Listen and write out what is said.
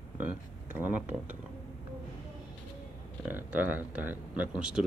Né? Tá lá na ponta. Lá. É, tá na construção.